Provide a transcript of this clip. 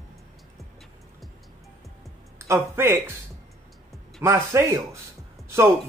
affects my sales. So